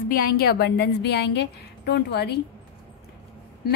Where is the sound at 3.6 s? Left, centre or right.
Left.